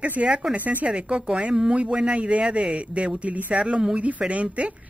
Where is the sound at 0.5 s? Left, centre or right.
Right.